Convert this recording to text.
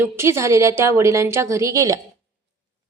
दुःखी झालेल्या त्या वडिलांच्या घरी गेल्या.